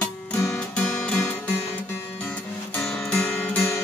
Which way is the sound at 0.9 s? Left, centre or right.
Centre.